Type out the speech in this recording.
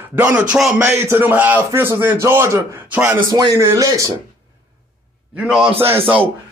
Donald Trump made to them high officials in Georgia trying to swing the election. You know what I'm saying? So